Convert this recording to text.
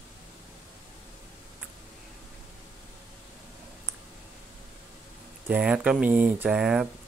แจ๊สก็มีแจ๊ส